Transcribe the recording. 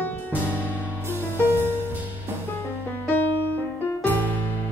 (no speech)